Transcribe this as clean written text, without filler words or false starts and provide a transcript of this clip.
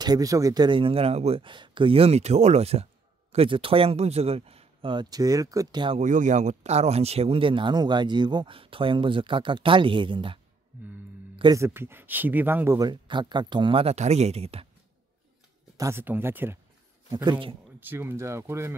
퇴비 속에 들어있는 거나 그 염이 더 올라와서 그래서 토양 분석을 제일 끝에 하고 여기하고 따로 한 세 군데 나눠 가지고 토양 분석 각각 달리 해야 된다. 그래서 시비 방법을 각각 동마다 다르게 해야 되겠다. 다섯 동 자체를. 그렇게. 지금 이제 고려대면.